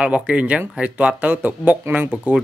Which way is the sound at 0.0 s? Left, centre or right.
Right.